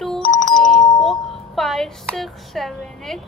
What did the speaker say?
2, 3, 4, 5, 6, 7, 8.